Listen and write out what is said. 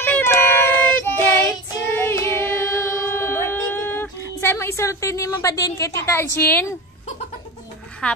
Birthday to you! Saan mo isulti ni mo ba din kay Tita Jean?